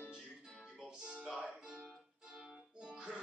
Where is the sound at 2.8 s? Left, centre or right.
Centre.